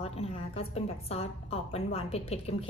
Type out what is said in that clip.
สนะคะ ก็จะเป็นแบบซอสออกหวานๆเผ็ดๆเค็มๆ